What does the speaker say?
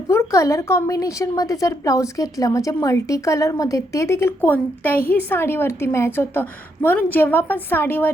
भरपूर कलर कॉम्बिनेशनमध्ये जर ब्लाऊज घेतलं, म्हणजे मल्टी कलरमध्ये, ते देखील कोणत्याही साडीवरती मॅच होतं. म्हणून जेव्हा पण साडीवर.